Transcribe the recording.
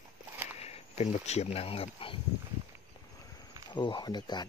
เป็นบักเขียบหนังครับ โอ้ บรรยากาศ